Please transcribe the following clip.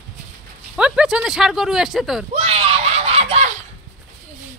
ওই পেছনে ষাঁড় গরু এসছে তোর।